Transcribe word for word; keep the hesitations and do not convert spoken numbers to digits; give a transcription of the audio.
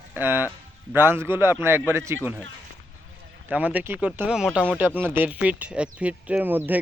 ব্রাঞ্চগুলো আপনার একবারে চিকন হয়। তো আমাদের কি করতে হবে, মোটামুটি আপনার দেড় ফিট এক ফিটের মধ্যে।